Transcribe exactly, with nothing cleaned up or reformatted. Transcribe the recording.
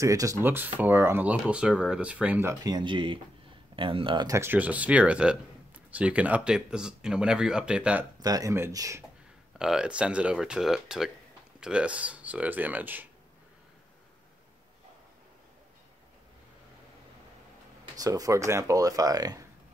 It just looks for, on the local server, this frame dot P N G and uh, textures a sphere with it. So you can update this, you know, whenever you update that, that image, uh, it sends it over to the, to the, to this. So there's the image. So for example, if I